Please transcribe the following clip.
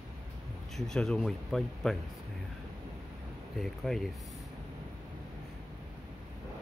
駐車場もいっぱいいっぱいですね。でかいです。